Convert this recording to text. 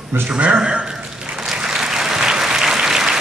Mr. Mayor?